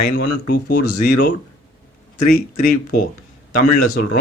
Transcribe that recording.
91240334. தமிழில் சொல்கிறோம்.